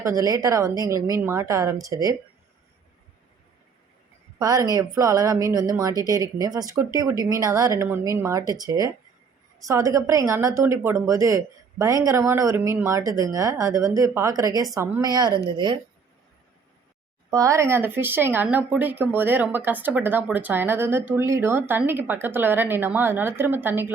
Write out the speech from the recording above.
கொஞ்சம் லேட்டராக வந்து எங்களுக்கு மீன் மாட்ட ஆரம்பிச்சது. பாருங்கள் எவ்வளோ அழகாக மீன் வந்து மாட்டிகிட்டே இருக்குன்னு. ஃபஸ்ட் குட்டி குட்டி மீனாக தான் 2-3 மீன் மாட்டுச்சு. ஸோ அதுக்கப்புறம் எங்கள் அண்ணா தூண்டி போடும்போது பயங்கரமான ஒரு மீன் மாட்டுதுங்க. அது வந்து பார்க்குறக்கே செம்மையாக இருந்தது. பாருங்கள், அந்த ஃபிஷ்ஷை எங்கள் அண்ணன் பிடிக்கும் போதே ரொம்ப கஷ்டப்பட்டு தான் பிடிச்சான். ஏன்னா அது வந்து துள்ளிடும், தண்ணிக்கு பக்கத்தில் வேற நின்னோமா, அதனால திரும்ப தண்ணிக்குள்ளே.